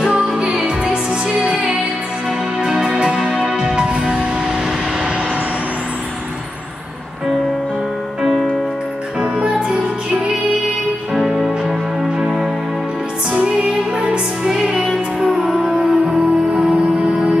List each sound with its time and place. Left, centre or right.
0.7 s music: right
9.2 s music: right
11.1 s music: centre
13.7 s music: right
17.1 s music: centre